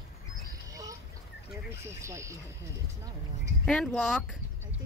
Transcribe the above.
Ever so slightly her head. It's not a lot. And walk.